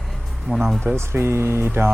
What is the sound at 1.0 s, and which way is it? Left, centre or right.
Speech, right.